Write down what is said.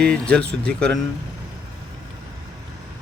जल शुद्धिकरण।